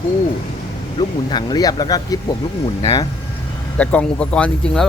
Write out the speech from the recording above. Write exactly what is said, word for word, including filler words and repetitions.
คู่ ลูกหมุนถังเรียบแล้วก็กิ๊บบวกลูกหมุนนะ แต่กล่องอุปกรณ์จริงๆแล้ว